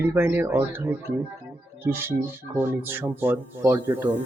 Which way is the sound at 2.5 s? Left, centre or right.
Centre.